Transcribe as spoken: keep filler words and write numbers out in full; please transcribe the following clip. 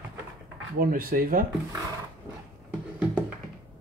One receiver.